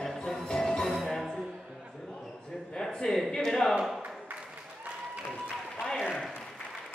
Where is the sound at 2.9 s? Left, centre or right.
Centre.